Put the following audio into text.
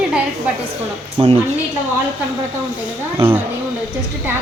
Direct పట్టేసుకోవడం. అన్ని ఇట్లా wall కనపడతా ఉంటాయి కదా, అదేం ఉండదు, జస్ట్ ట్యాప్.